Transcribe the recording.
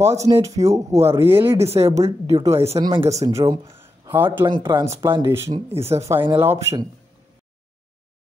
Fortunate few who are really disabled due to Eisenmenger syndrome, heart-lung transplantation is a final option.